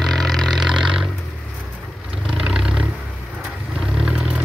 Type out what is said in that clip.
(no speech)